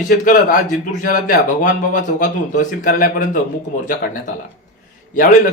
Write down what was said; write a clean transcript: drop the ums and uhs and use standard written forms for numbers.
निषेध करत आज जिंतूर शहरातल्या भगवान बाबा चौकातून तहसील कार्यालयापर्यंत मूक मोर्चा काढण्यात आला. यावेळी.